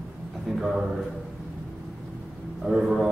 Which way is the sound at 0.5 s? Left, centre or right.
Centre.